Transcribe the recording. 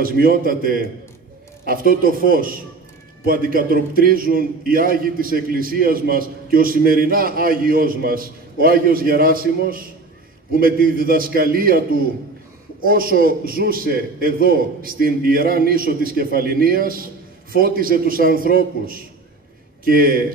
Σεβασμιότατε, αυτό το φως που αντικατοπτρίζουν οι Άγιοι της Εκκλησίας μας και ο σημερινά Άγιος μας, ο Άγιος Γεράσιμος, που με την διδασκαλία του όσο ζούσε εδώ στην Ιερά Νήσο της Κεφαλληνίας, φώτιζε τους ανθρώπους και